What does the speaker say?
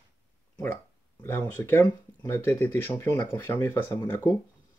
Voilà. Là, on se calme. On a peut-être été champion, on a confirmé face à Monaco.